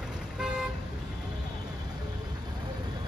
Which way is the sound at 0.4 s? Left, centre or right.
Centre.